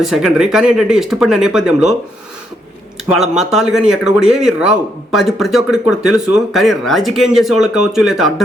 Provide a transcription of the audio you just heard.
Secondary. కానీ ఏంటంటే ఇష్టపడిన నేపథ్యంలో వాళ్ళ మతాలు కానీ ఎక్కడ కూడా ఏవి రావు, ప్రతి ఒక్కరికి కూడా తెలుసు. కానీ రాజకీయం చేసే వాళ్ళకి కావచ్చు, లేదా